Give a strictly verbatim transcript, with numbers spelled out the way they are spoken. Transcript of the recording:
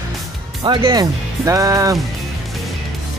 Oke, nah.